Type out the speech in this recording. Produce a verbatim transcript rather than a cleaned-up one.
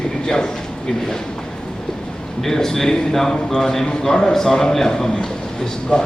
Integrity of India. You are swearing in the name of God, name of God or solemnly affirming? Yes, God.